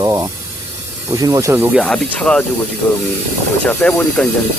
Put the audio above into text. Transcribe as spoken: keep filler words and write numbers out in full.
보시는 것처럼 여기 압이 차가지고 지금 제가 빼보니까 이제.